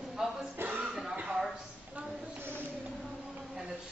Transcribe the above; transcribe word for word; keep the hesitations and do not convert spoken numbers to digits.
Help us believe in our hearts and the